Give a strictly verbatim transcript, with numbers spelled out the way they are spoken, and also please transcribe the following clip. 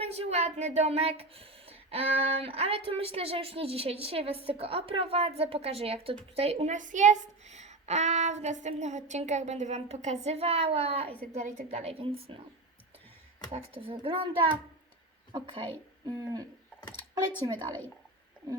Będzie ładny domek. Um, ale to myślę, że już nie dzisiaj. Dzisiaj Was tylko oprowadzę, pokażę, jak to tutaj u nas jest, a w następnych odcinkach będę Wam pokazywała i tak dalej, i tak dalej, więc no. Tak to wygląda. Okej. Mm, lecimy dalej.